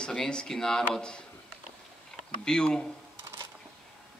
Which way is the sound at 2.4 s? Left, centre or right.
Centre.